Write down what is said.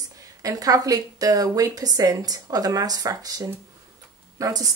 And calculate the weight percent or the mass fraction. Now to